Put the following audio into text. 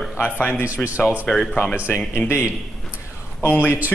I find these results very promising indeed. Only two.